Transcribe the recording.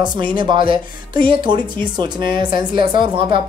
10 महीने बाद है, तो ये थोड़ी चीज़ सोचने सेंसलेस है। और वहाँ पे आप।